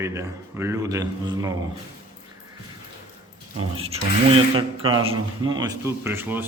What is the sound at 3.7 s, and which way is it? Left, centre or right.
A man's voice, centre.